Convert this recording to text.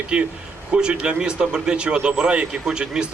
Які хочуть для міста Бердичева добра, які хочуть місто.